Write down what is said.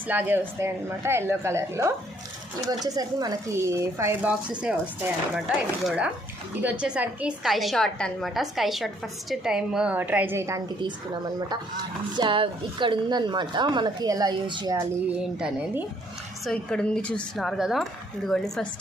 లాగే వస్తాయి అనమాట ఎల్లో కలర్లో. ఇవి వచ్చేసరికి మనకి 5 బాక్సెసే వస్తాయి అనమాట. ఇవి కూడా. ఇది వచ్చేసరికి స్కై షాట్ అనమాట. Sky shot first time try చేయడానికి తీసుకున్నాం అనమాట. ఇక్కడ ఉందన్నమాట మనకి ఎలా యూజ్ చేయాలి ఏంటనేది. సో ఇక్కడ ఉంది చూస్తున్నారు కదా, ఇదిగోండి ఫస్ట్.